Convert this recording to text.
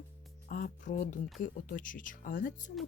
а про думки оточуючих. Але на цьому